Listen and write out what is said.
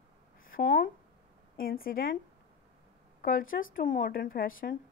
From ancient cultures to modern fashion.